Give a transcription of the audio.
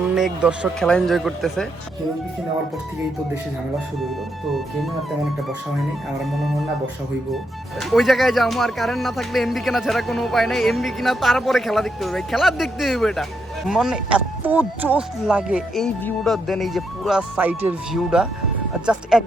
অনেক দর্শক খেলা এনজয় করতেছে। তো পিসি নেওয়ার পর থেকেই তো দেশে ঝামেলা শুরু হলো, তো গেমে আর তেমন একটা বর্ষা হয়নি। আমার মনে হয় না বর্ষা হইব। ওই জায়গায় যাবো, আর কারেন্ট না থাকলে এমবি কেনা ছাড়া কোনো উপায় নাই। এমবি কিনা তারপরে খেলা দেখতে হবে, খেলা দেখতে হইব। এটা মানে এত জোস লাগে এই ভিউটা। দেন এই যে পুরা সাইটের ভিউটা জাস্ট এক।